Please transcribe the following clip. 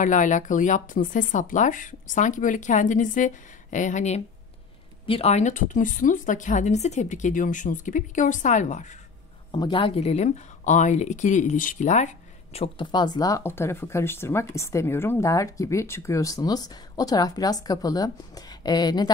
Alakalı yaptığınız hesaplar sanki böyle kendinizi hani bir ayna tutmuşsunuz da kendinizi tebrik ediyormuşsunuz gibi bir görsel var. Ama gel gelelim aile, ikili ilişkiler, çok da fazla o tarafı karıştırmak istemiyorum der gibi çıkıyorsunuz. O taraf biraz kapalı. Neden?